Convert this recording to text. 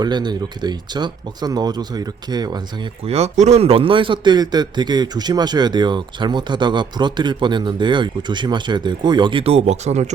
원래는 이렇게 돼 있죠. 먹선 넣어줘서 이렇게 완성했고요. 뿔은 런너에서 떼일 때 되게 조심하셔야 돼요. 잘못하다가 부러뜨릴 뻔했는데요. 이거 조심하셔야 되고, 여기도 먹선을